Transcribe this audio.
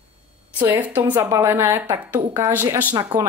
Co je v tom zabalené, tak to ukážu až nakonec.